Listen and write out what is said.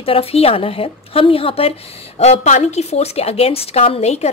तरफ ही आना है। हम यहाँ पर पानी की फोर्स के अगेंस्ट काम नहीं कर।